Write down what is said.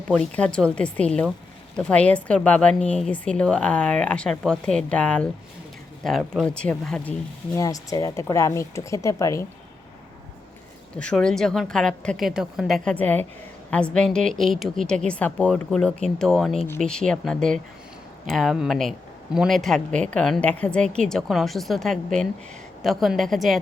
পরীক্ষা চলতেছিল, তো ফাইয়াজকে ওর বাবা নিয়ে গেছিলো, আর আসার পথে ডাল তারপর হচ্ছে ভাজি নিয়ে আসছে যাতে করে আমি একটু খেতে পারি। তো শরীর যখন খারাপ থাকে তখন দেখা যায় হাজব্যান্ডের এই টুকিটাকি সাপোর্টগুলো কিন্তু অনেক বেশি আপনাদের মানে মনে থাকবে। কারণ দেখা যায় কি, যখন অসুস্থ থাকবেন তখন দেখা যায়।